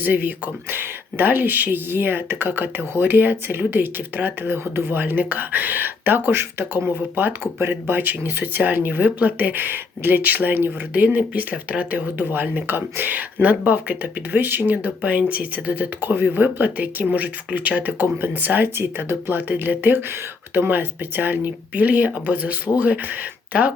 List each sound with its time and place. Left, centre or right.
0.0 s speech: right